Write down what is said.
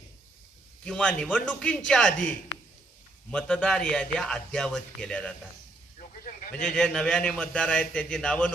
किंवा निवडणुकींच्या आधी मतदार याद्या अद्ययावत केल्या जातात. म्हणजे जे नव्याने मतदार आहेत त्यांची नावं.